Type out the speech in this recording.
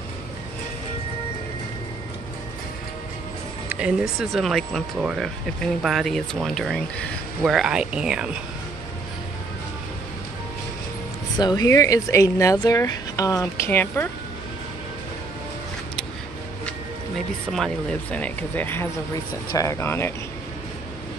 And this is in Lakeland, Florida, if anybody is wondering where I am. So here is another camper. Maybe somebody lives in it because it has a recent tag on it.